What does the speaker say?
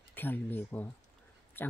별미고.